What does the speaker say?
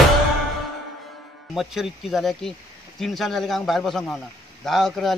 मच्छर इतकी जाल्या की तिनसांज जाली की हांगा भायर बसोंक गावना. 10-11.